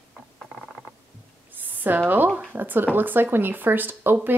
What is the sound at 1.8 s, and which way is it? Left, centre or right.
A woman's voice, right.